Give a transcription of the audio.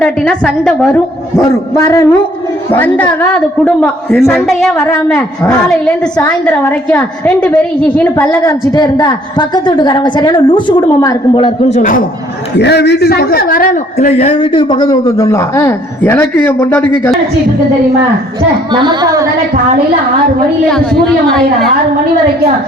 பொண்டாட்டினா சண்டை வரும். வரும். வரணும். வந்தாதான் அது குடும்பம். இல்ல. சண்டையே வராம காலையில இருந்து சாயந்தரம் வரைக்கும் ரெண்டு பேரும் ஹிஹின்னு பல்ல காமிச்சிட்டே இருந்தா பக்கத்து வீட்டுக்காரவங்க சரியான லூசு குடும்பமா இருக்கும் போல இருக்குன்னு சொல்லுவாங்க. என் வீட்டுக்கு சண்டை வரணும். இல்ல, என் வீட்டுக்கு பக்கத்துல ஒருத்தன் சொன்னான், எனக்கு என் பொண்டாட்டிக்கு கல்யாணம் நினைச்சிட்டு இருக்கு தெரியுமா? ச்சே, நமக்காக தானே காலையில 6 மணில இருந்து சூரியன் மறையிற 6 மணி வரைக்கும்.